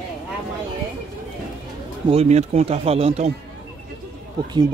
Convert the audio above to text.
O movimento, como tá falando, tá um pouquinho.